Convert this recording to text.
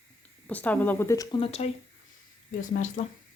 Поставила водичку на чай, я змерзла.